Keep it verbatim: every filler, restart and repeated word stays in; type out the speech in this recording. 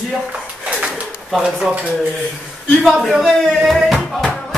Par exemple, euh, il va pleurer, il va pleurer.